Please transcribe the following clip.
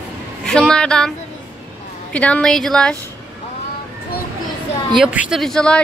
Şunlardan planlayıcılar, Aa, çok güzel. Yapıştırıcılar.